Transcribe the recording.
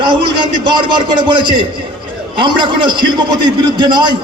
রাহুল গান্ধী বারবার করে বলেছে, আমরা কোনো শিল্পপতির বিরুদ্ধে নয়।